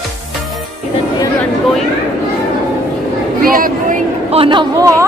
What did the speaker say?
We are going on a walk.